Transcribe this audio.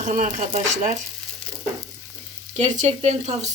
Bakın arkadaşlar. Gerçekten tavsiye.